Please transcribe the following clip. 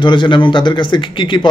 ধরেছেন এবং তাদের কাছ থেকে কি কি পাওয়া?